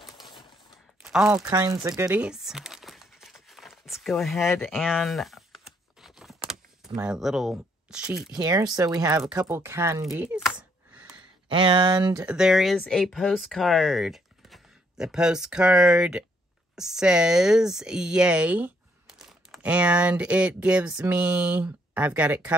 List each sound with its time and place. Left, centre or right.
0.2 s a sound: centre
1.0 s crumpling: centre
7.0 s speech: centre
8.4 s speech: centre
10.9 s a sound: centre
11.4 s speech: centre
12.2 s speech: centre